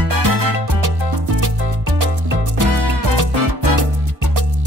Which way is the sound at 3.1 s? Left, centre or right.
Right.